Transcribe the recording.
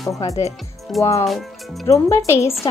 போகாது. வாவ், ரொம்ப டேஸ்ட்.